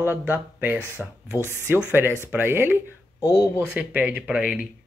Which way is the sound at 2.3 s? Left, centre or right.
Right.